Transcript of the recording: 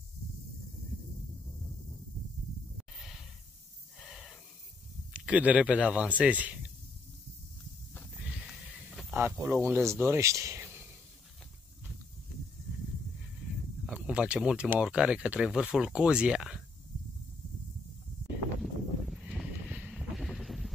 Cât de repede avansezi acolo unde îți dorești. Acum facem ultima urcare către vârful Cozia.